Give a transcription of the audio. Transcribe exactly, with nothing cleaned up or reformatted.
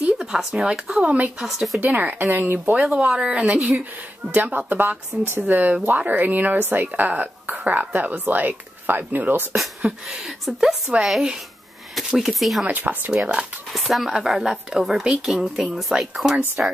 See the pasta and you're like, oh, I'll make pasta for dinner, and then you boil the water and then you dump out the box into the water and you notice like, uh, crap, that was like five noodles. So this way we could see how much pasta we have left. Some of our leftover baking things like cornstarch.